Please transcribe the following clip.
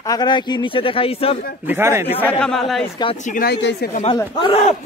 आगरा की नीचे देखा ये सब दिखा रहे हैं, इसका कमाल है, इसका चिकनाई कैसे कमाल है।